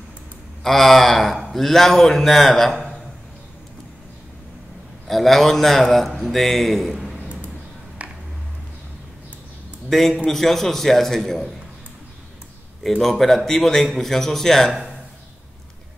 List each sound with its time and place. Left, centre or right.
0.7 s speech: centre
5.0 s speech: centre
8.0 s a sound: right
9.8 s speech: centre
13.0 s speech: centre